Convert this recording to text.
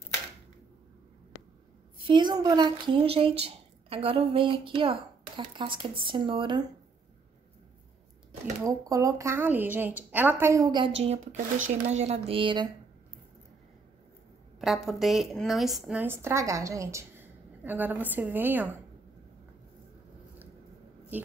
Fiz um buraquinho, gente. Agora eu venho aqui, ó, com a casca de cenoura. E vou colocar ali, gente. Ela tá enrugadinha porque eu deixei na geladeira pra poder não estragar, gente. Agora você vem, ó, e